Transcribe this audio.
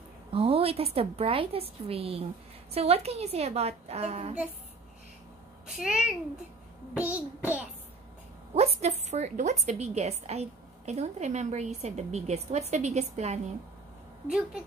Oh, it has the brightest ring. So what can you say about It's the third biggest. What's the biggest? I don't remember you said the biggest. What's the biggest planet? Jupiter.